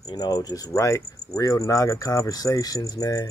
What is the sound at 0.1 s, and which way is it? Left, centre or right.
Cricket, left.